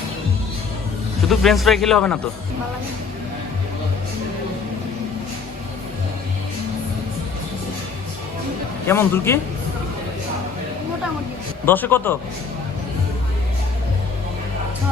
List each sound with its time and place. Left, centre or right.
1.3 s a man's voice: centre
8.9 s a man's voice: centre
11.6 s a man's voice: centre